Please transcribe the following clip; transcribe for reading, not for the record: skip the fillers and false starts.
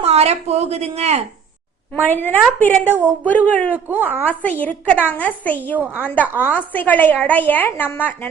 மாறப்போகுதுங்க. மனிதனா பிறந்த ஒவ்வொருவருக்கும் ஆசை இருக்கதாங்க செய்யும். அந்த ஆசைகளை அடைய நம்ம